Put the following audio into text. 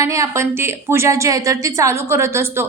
आणि आपण ती पूजा जी आहे तर ती चालू करत असतो.